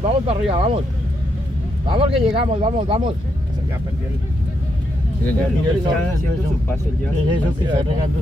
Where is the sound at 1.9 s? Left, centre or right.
Right.